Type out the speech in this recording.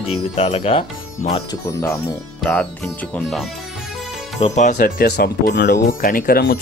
జీవితాలుగా మార్చుకుందాము. ప్రార్థించుకుందాం. కృపా సత్య సంపూర్ణుడవు, కనికరము.